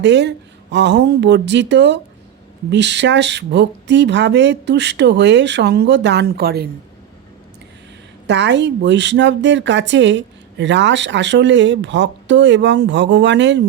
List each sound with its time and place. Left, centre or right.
0.0 s a woman's voice: right
8.3 s a woman's voice: right